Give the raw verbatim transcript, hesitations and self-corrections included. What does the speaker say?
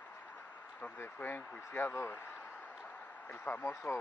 Donde fue enjuiciado el famoso.